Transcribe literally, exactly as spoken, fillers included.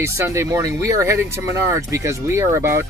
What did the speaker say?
Sunday morning. We are heading to Menards because we are about